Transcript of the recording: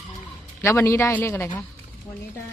แล้ววันนี้ได้เลขอะไรคะ วันนี้ได้